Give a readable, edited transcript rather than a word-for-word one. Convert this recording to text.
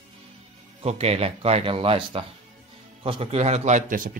Kokeile kaikenlaista. Koska kyllähän nyt laitteessa.